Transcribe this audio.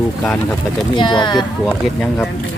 ดูกาลครับก็จะมีบวกเฮ็ดปวกเฮ็ดหยังครับ